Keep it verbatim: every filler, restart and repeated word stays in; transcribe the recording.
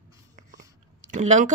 Lanka.